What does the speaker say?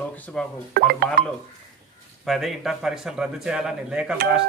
లోకేష్ బాబు పలుమార్లు 10 ఇంటర్ పరీక్షలు రద్దు చేయాలని లేఖలు రాసి.